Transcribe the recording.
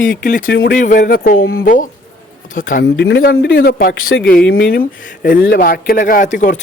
വീക്കിൽ ഇച്ചിരി കൂടി വരുന്ന കോംബോ കണ്ടിന്യൂ ചെയ്തു. പക്ഷേ ഗെയിമിനും എല്ലാ ബാക്കിയുള്ള കാര്യത്തിൽ കുറച്ച്.